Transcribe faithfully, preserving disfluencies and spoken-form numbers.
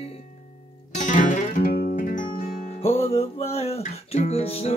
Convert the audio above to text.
Oh, the fire took us.